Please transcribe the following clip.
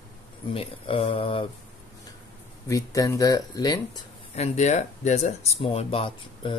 width and the length, and there's a small bath.